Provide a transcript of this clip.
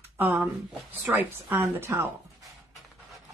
stripes on the towel.